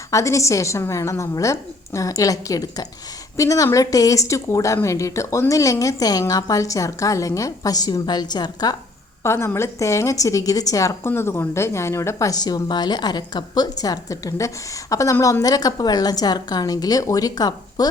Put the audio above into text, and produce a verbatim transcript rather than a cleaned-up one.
അതിന് ശേഷം വേണം നമ്മൾ ഇളക്കിയെടുക്കാൻ. പിന്നെ നമ്മൾ ടേസ്റ്റ് കൂടാൻ വേണ്ടിയിട്ട് ഒന്നില്ലെങ്കിൽ തേങ്ങാപ്പാൽ ചേർക്കുക, അല്ലെങ്കിൽ പശുവിൻ പാൽ ചേർക്കുക. അപ്പോൾ നമ്മൾ തേങ്ങ ചിരകിയത് ചേർക്കുന്നത് കൊണ്ട് ഞാനിവിടെ പശുവിൻ പാൽ അരക്കപ്പ് ചേർത്തിട്ടുണ്ട്. അപ്പോൾ നമ്മൾ ഒന്നര കപ്പ് വെള്ളം ചേർക്കുകയാണെങ്കിൽ ഒരു കപ്പ്.